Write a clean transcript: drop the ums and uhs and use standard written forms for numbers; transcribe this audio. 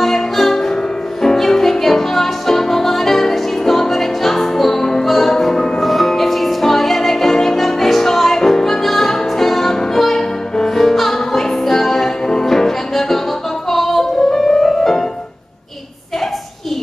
Luck. You can give her a shot for whatever she's got, but it just won't work. If she's tired of getting the fish eye from the hotel boy, a poison can develop a cold. It says here.